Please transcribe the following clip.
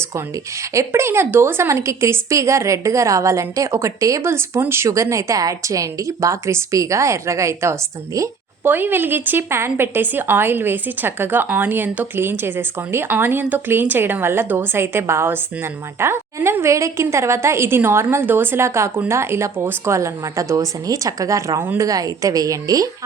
చేసుకోండి. ఎప్పుడైనా దోశ మనకి క్రిస్పీగా రెడ్గా రావాలంటే ఒక టేబుల్ స్పూన్ షుగర్ని అయితే యాడ్ చేయండి. బాగా క్రిస్పీగా ఎర్రగా అయితే వస్తుంది. పొయ్యి వెలిగించి ప్యాన్ పెట్టేసి ఆయిల్ వేసి చక్కగా ఆనియన్తో క్లీన్ చేసేసుకోండి. ఆనియన్తో క్లీన్ చేయడం వల్ల దోశ అయితే బాగా వస్తుందన్నమాట. పెనం వేడెక్కిన తర్వాత ఇది నార్మల్ దోశలా కాకుండా ఇలా పోసుకోవాలన్నమాట. దోశని చక్కగా రౌండ్గా అయితే వేయండి.